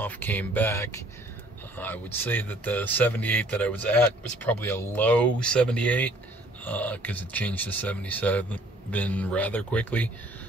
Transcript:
Came back. I would say that the 78 that I was at was probably a low 78 because it changed to 77 rather quickly.